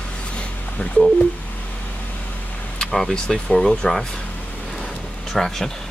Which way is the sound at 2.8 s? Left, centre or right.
Centre.